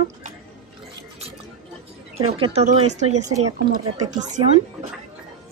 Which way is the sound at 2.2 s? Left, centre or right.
Centre.